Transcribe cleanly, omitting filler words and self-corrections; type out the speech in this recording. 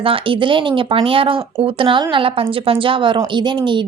தான். இதிலே நீங்கள் பணியாரம் ஊற்றினாலும் நல்லா பஞ்சு பஞ்சாக வரும். இதே நீங்கள்.